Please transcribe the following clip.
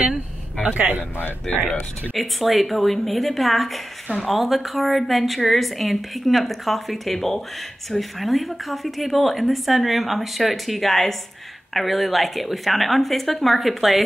I have to put in the address too. It's late, but we made it back from all the car adventures and picking up the coffee table. So we finally have a coffee table in the sunroom. I'm gonna show it to you guys. I really like it. We found it on Facebook Marketplace.